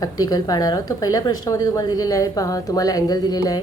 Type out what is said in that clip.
Practical पाहणार आहोत. तर पहिल्या प्रश्नामध्ये तुम्हाला दिलेलं आहे, पहा, तुम्हाला अँगल दिलेला आहे.